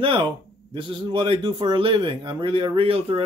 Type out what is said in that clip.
Now, this isn't what I do for a living. I'm really a realtor.